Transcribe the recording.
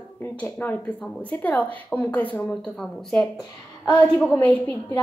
cioè non le più famose, però comunque sono molto famose. Tipo come il